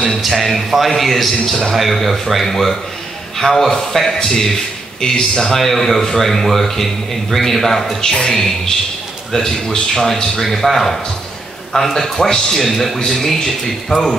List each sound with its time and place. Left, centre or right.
0.2 s a man's voice: centre
8.0 s a man's voice: centre